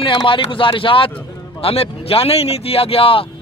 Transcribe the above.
ने हमारी गुजारिशात हमें जाने ही नहीं दिया गया।